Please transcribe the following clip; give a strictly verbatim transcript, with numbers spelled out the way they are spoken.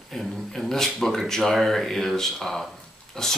In, in this book, a gyre is uh, a